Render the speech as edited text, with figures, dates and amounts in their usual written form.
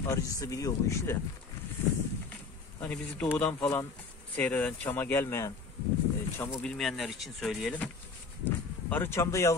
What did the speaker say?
Arıcısı biliyor bu işi de. Hani bizi doğudan falan seyreden, çama gelmeyen, çamı bilmeyenler için söyleyelim. Arı çamda yavru.